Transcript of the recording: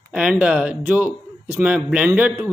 And जो इसमें blended.